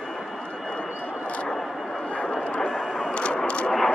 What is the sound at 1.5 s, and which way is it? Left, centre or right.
Vehicle, centre.